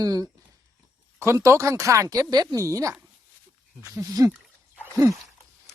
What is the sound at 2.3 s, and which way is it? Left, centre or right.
Speech, right.